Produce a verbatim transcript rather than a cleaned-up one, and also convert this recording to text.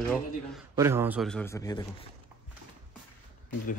अरे हाँ sorry sorry sorry, ये देखो।